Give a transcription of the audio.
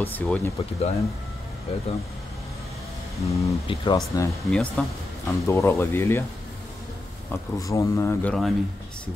Вот сегодня покидаем это прекрасное место Андорра-ла-Велья, окруженное горами.